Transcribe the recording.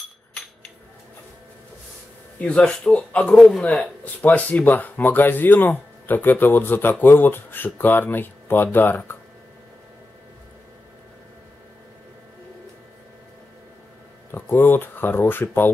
И за что огромное спасибо магазину, так это вот за такой вот шикарный подарок. Такой вот хороший.